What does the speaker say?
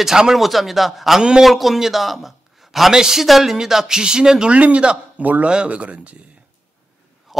잠을 못 잡니다. 악몽을 꿉니다. 밤에 시달립니다. 귀신에 눌립니다. 몰라요, 왜 그런지.